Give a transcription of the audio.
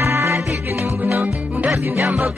Tikinunguno, ndoti ndyambo.